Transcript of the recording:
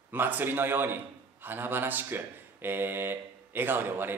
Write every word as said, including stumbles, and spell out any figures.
祭りのように華々しく、えー、笑顔で終われる。